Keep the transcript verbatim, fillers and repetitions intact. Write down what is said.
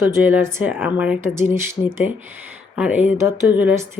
জুয়েলার্সে আমার একটা জিনিস নিতে। আর এই দত্ত জুয়েলার্স।